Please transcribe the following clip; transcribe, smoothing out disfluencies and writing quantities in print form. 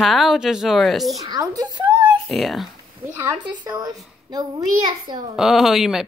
Hadrosaurus. Hadrosaurus? Yeah. Hadrosaurus? No, Rheosaurus. Oh, you might.